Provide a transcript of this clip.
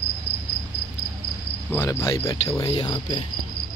हमारे भाई बैठे हुए हैं यहाँ पे।